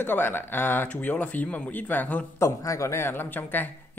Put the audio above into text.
Các bạn ạ, chủ yếu là phím mà một ít vàng hơn. Tổng hai con này là 500k.